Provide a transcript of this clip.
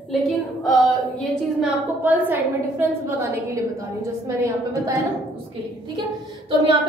लेकिन ये चीज मैं आपको पल्स साइड में डिफरेंस बताने के लिए बता रही हूँ, जैसे मैंने यहाँ पे बताया ना उसके लिए, ठीक है। तो हम यहाँ पे।